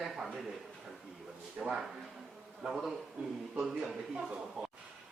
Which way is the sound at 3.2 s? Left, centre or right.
Right.